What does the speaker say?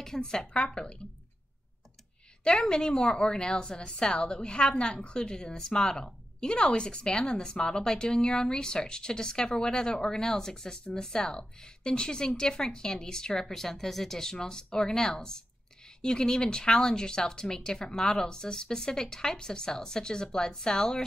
Can set properly. There are many more organelles in a cell that we have not included in this model. You can always expand on this model by doing your own research to discover what other organelles exist in the cell, then choosing different candies to represent those additional organelles. You can even challenge yourself to make different models of specific types of cells, such as a blood cell or a